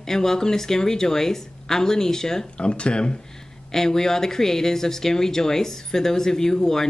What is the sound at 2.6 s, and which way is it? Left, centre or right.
Speech, left.